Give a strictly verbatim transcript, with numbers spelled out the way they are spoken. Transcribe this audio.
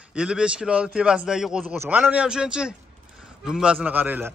ellik besh kilo tevasidagi qo'zi qo'chqor. Mana uni ham shuncha dumbasini qaranglar.